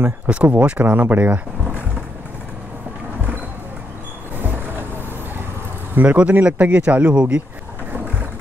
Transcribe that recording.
उसको वॉश कराना पड़ेगा। मेरे को तो नहीं लगता कि ये चालू होगी।